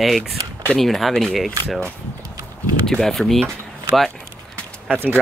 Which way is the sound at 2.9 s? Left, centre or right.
Centre.